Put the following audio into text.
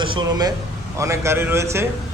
শোরুমে অনেক গাড়ি রয়েছে।